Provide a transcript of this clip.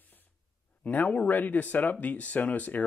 Now we're ready to set up the Sonos Era.